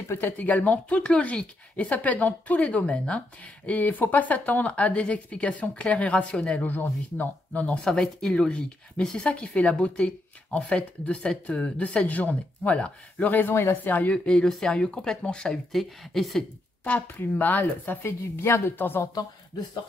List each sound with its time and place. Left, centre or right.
0.1 s speech: left
14.1 s speech: centre
16.8 s speech: centre
18.0 s speech: left